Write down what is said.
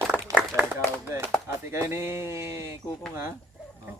Okay, ikaw, okay. Ate kayo ni Kukong, ha? Oh.